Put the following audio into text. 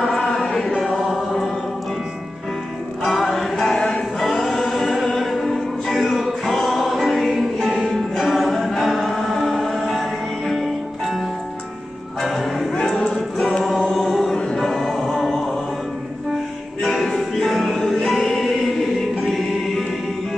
Lord, I have heard you calling in the night. I will go, Lord, if you lead me.